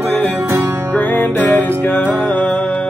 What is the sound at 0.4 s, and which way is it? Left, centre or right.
Music, right.